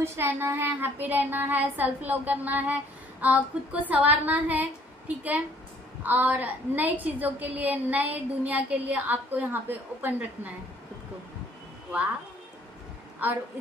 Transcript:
खुश रहना है, हैप्पी रहना है, सेल्फ लव करना है, खुद को संवारना है, ठीक है। और नई चीज़ों के लिए, नए दुनिया के लिए आपको यहाँ पे ओपन रखना है खुद को। वाह। और।